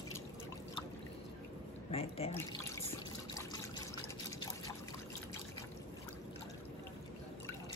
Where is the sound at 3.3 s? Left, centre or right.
Centre.